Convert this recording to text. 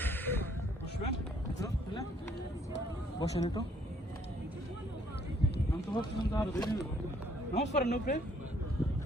বসবেন, বসেন একটু। আমি তো ভাবছিলাম যে আরো দেরি হবে। নামাজ পড়েন উপরে।